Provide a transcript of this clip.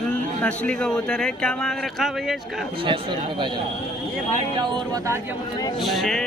नस्ली कबूतर है। क्या मांग रखा भैया इसका? 600 रुपये भाईजान। और बता दिया।